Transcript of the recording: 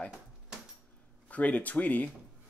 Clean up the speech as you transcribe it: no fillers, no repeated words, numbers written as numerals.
Created Tweety.